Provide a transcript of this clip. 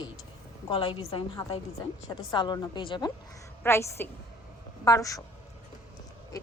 এই যে গলায় ডিজাইন, হাতায় ডিজাইন, সাথে সালোয়ার পেয়ে যাবেন। Price same 1200।